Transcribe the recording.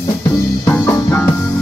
(no speech)